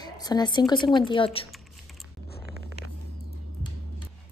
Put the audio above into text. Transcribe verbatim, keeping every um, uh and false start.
Son las cinco y cincuenta y ocho.